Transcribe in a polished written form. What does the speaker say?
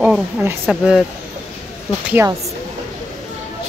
اورو على حسب القياس.